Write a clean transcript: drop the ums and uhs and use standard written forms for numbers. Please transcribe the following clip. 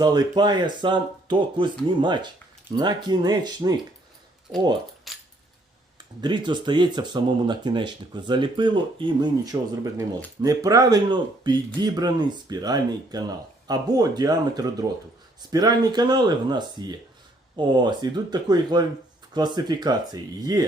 Залипає сам токознімач, накінечник. О, дріт остається в самому накінечнику. Заліпило, і ми нічого зробити не можемо. Неправильно підібраний спіральний канал або діаметр дроту. Спіральні канали в нас є. Ось, ідуть такої класифікації. Є.